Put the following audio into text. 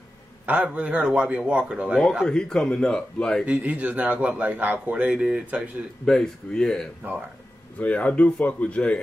I haven't really heard of YBN Walker though. Like Walker, he coming up like he just now clump like how Cordae did type shit. Basically, yeah. All right. So yeah, I do fuck with Jay.